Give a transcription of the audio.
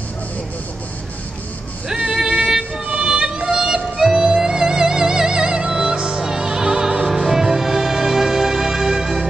Te voglio bene.